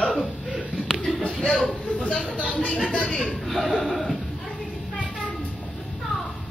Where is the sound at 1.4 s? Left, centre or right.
Left.